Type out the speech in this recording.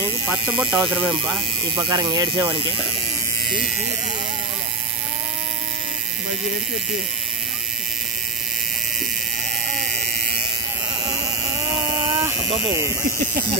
నీకు పచ్చబొట్టు అవసరమేంపా ఈ ప్రకారం ఏడ్చేవానికి? అబ్బాబో.